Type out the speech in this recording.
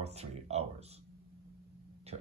or 3 hours. To